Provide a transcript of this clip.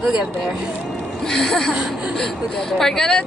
We'll get there. We'll get there. We're gonna